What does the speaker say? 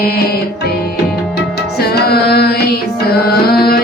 Sai Sai.